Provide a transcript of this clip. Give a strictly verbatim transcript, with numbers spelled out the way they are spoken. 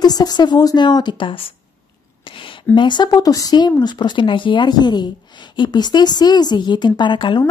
Της ευσεβούς νεότητας. Μέσα από τους ύμνους προς την Αγία Αργυρή, οι πιστοί σύζυγοι την παρακαλούν.